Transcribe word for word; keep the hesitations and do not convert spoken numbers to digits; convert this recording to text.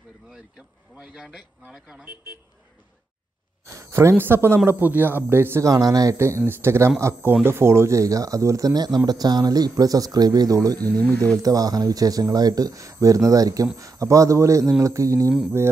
വരുന്നതായിരിക്കും. അപ്പോൾ വൈകാണ്ട് നാളെ കാണാം. ഫ്രണ്ട്സ്, അപ്പോൾ നമ്മുടെ പുതിയ അപ്ഡേറ്റ്സ് കാണാനായിട്ട് Instagram account follow ചെയ്യുക. അതുപോലെ തന്നെ നമ്മുടെ ചാനൽ ഇപ്പോൾ സബ്സ്ക്രൈബ് ചെയ്തോളൂ. ഇനിയും ഇതുപോലത്തെ വാഹന വിശേഷങ്ങളായിട്ട് വരുന്നതായിരിക്കും. അപ്പോൾ അതുപോലെ നിങ്ങൾക്ക് ഇനിയും വേറെ.